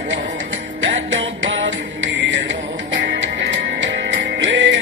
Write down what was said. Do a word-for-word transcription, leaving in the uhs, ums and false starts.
Wall. That don't bother me at all. Playing.